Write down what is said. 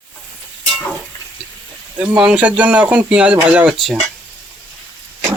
এই মাংসের জন্য এখন পেঁয়াজ ভাজা হচ্ছে।